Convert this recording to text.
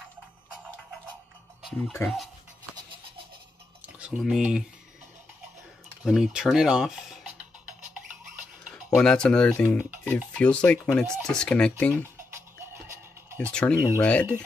Okay. So let me turn it off. Oh, and that's another thing. It feels like when it's disconnecting, it's turning red.